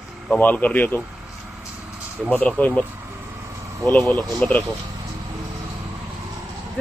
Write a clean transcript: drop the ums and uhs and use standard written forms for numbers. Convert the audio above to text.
कमाल कर रही हो तुम, हिम्मत रखो, हिम्मत, बोलो बोलो, हिम्मत रखो।